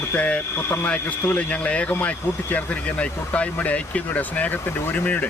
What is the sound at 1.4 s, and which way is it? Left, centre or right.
Speech, centre.